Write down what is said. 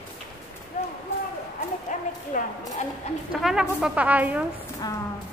Yung mga anik-anik lang. Anik-anik. Tsaka na ako papaayos. Ah.